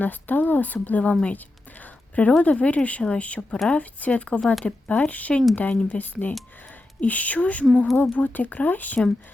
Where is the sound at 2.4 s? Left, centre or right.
Left.